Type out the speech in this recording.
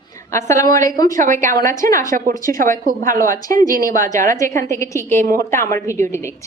আসসালামু আলাইকুম, সবাই কেমন আছেন? আশা করছি সবাই খুব ভালো আছেন। যিনি বা যারা যেখান থেকে ঠিক এই মুহূর্তে আমার ভিডিওটি দেখছেন।